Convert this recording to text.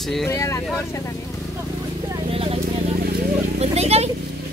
Sí. Voy a la antorcha también. Pues ahí, Gaby.